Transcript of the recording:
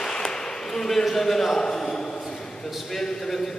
Tudo bem, José Berardo, receber também.